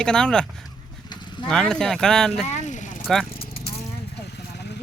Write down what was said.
का आणलं? आणलं त्यांना का नाही आणलं? नाही आणलं मला. का? नाही आणलं खायचं मला. मी.